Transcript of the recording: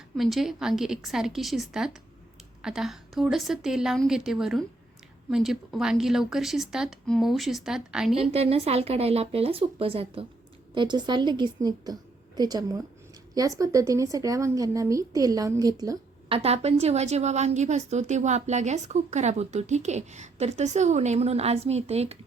म्हणजे वांगी एकसारखी शिजतात. आता थोडंसं तेल लावून घेते वरून, म्हणजे वांगी लवकर शिजतात, मऊ शिजतात आणि नंतर साल काढायला आपल्याला सोपं जातं, त्याचं साल लगेच निघतं. त्याच्यामुळं याच पद्धतीने सगळ्या वांग्यांना मी तेल लावून घेतलं. आता आपण जेव्हा जेव्हा वांगी भाजतो तेव्हा आपला गॅस खूप खराब होतो, ठीक आहे. तर तसं होऊ नये म्हणून आज मी इथे एक